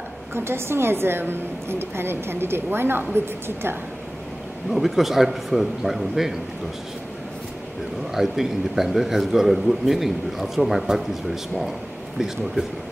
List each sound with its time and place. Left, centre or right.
0.3 s a woman's voice: right
4.6 s a man's voice: centre
8.1 s a man's voice: centre